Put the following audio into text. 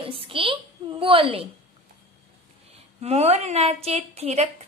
उसकी बोली। मोर नाचे थिरक।